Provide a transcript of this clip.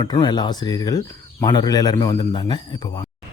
மற்றும் எல்லா ஆசிரியர்கள், மாணவர்கள் எல்லாருமே வந்திருந்தாங்க. இப்போ வாங்க.